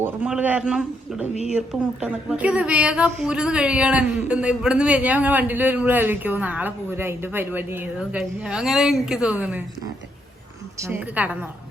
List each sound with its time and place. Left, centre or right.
0.0 s a man's voice: centre
10.8 s a woman's voice: centre